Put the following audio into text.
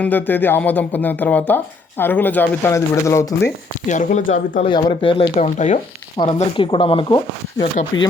8వ తేదీ ఆమోదం పొందిన తర్వాత అర్హుల జాబితా అనేది విడుదలవుతుంది. ఈ అర్హుల జాబితాలో ఎవరి పేర్లు అయితే ఉంటాయో వారందరికీ కూడా మనకు ఈ యొక్క పిఎం.